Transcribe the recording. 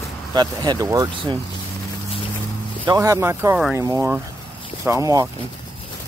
About to head to work soon. Don't have my car anymore, so I'm walking.